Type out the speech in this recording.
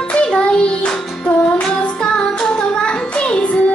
違い、このスカートとワンピース。